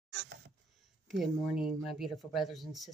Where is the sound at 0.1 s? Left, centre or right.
Right.